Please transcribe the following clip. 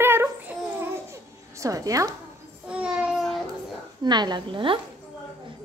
Sorry हा, नाही लागलं ना.